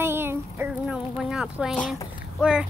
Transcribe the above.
Or no, we're not playing. We're